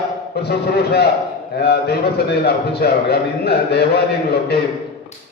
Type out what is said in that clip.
ഒരു ശുശ്രൂഷ ദൈവസന്നിധിയിൽ അർപ്പിച്ചതാണ്. കാരണം ഇന്ന് ദേവാലയങ്ങളിലൊക്കെയും.